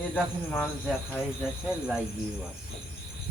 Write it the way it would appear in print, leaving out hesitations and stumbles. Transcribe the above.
এই দেখেন মাল দেখাই যাচ্ছে, লাগিয়েও আছে।